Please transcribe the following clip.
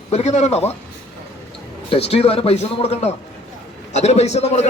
വലിക്കുന്നവരുണ്ടോ? Test ചെയ്തു, അതിന് പൈസ ഒന്നും കൊടുക്കണ്ട, അതിന് പൈസ ഒന്നും കൊടുക്കണ്ട.